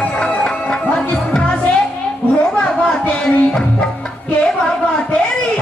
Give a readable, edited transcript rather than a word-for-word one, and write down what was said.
और किस प्रकार से हो बाबा तेरी, के बाबा तेरी।